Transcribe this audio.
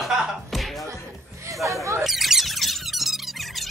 我们要。